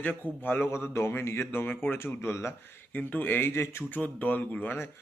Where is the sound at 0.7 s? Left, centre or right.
Left.